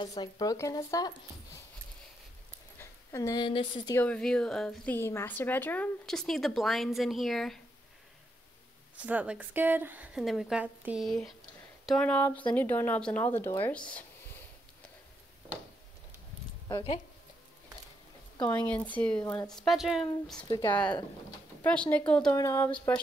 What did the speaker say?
As like broken as that. And then this is the overview of the master bedroom. Just need the blinds in here. So that looks good. And then we've got the doorknobs, the new doorknobs on all the doors. Okay. Going into one of the bedrooms, we've got brushed nickel doorknobs, brushed